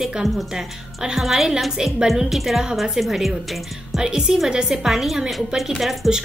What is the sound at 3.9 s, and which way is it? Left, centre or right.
A woman's voice, centre.